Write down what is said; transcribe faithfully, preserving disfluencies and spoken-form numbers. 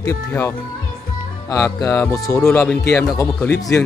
Tiếp theo à, một số đôi loa bên kia em đã có một clip riêng.